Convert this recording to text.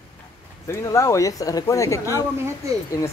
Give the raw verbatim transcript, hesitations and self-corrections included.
Se vino el agua y es, recuerden que aquí agua, mi gente. En el